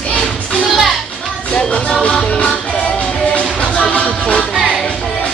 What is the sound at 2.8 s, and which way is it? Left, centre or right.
Music, left.